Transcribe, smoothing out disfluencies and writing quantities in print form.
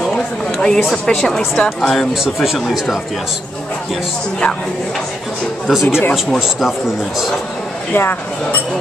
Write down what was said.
Are you sufficiently stuffed? I am sufficiently stuffed, yes. Yes. Yeah. Doesn't get much more stuffed than this. Yeah.